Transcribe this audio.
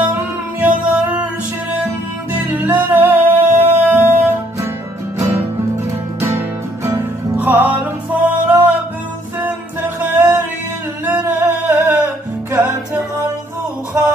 Yazar şirin dillere. Halım sorap öwsem seher ýellere, käte arzuw.